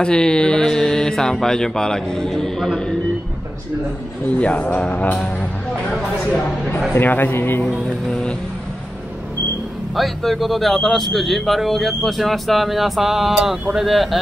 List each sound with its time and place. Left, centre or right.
0.0 s speech: centre
4.3 s a man's voice: centre
6.9 s a man's voice: left
8.1 s speech: centre
9.9 s a man's voice: centre